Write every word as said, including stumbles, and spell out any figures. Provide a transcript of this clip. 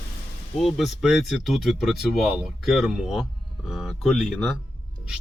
По безпеці тут відпрацювало кермо, е, коліна.